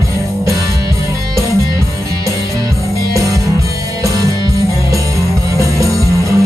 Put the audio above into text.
(no speech)